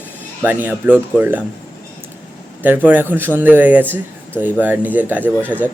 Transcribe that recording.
বানিয়ে আপলোড করলাম। তারপর এখন সন্ধে হয়ে গেছে, তো এবার নিজের কাজে বসা যাক।